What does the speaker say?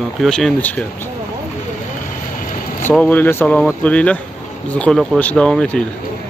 Quyosh endi chiqyapti. Sog' bo'linglar, salomat bo'linglar. Bizni qo'llab-quvvatlashda davom etinglar.